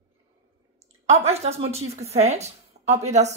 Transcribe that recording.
Ob euch das Motiv gefällt, ob ihr das